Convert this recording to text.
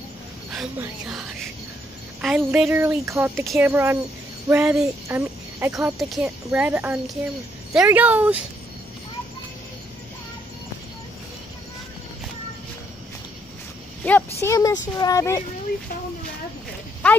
Oh my gosh. I literally caught the camera on rabbit. I mean, I caught the rabbit on camera. There he goes. Yep, see you, Mr. Rabbit. I really found the rabbit. I